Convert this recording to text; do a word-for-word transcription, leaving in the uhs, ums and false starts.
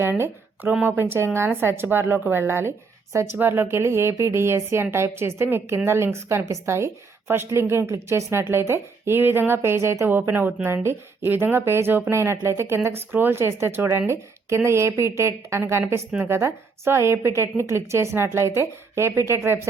చేయండి. Chrome open చేయగానే search బార్లోకి వెళ్ళాలి. సెర్చ్ బార్లోకి వెళ్ళి ఏపీడిఎస్సి అని టైప్ చేస్తే మీకు కింద లింక్స్ కనిపిస్తాయి. ఫస్ట్ లింక్ని క్లిక్ చేసినట్లయితే ఈ విధంగా పేజ్ అయితే ఓపెన్ అవుతుందండి. ఈ విధంగా పేజ్ ఓపెన్ అయినట్లయితే కిందకి స్క్రోల్ చేస్తే చూడండి, కింద ఏపీ టెట్ అని కనిపిస్తుంది కదా. సో ఆ ఏపీ టెట్ని క్లిక్ చేసినట్లయితే AP TET website.